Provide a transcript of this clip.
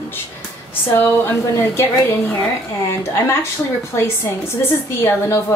So I'm going to get right in here, and I'm actually replacing, so this is the Lenovo